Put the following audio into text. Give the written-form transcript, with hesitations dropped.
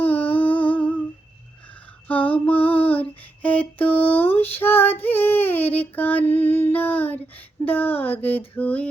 আমার এত সাধের কান্নার দাগ ধুয়ে।